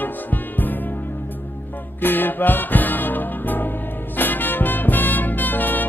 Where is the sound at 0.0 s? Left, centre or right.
Left.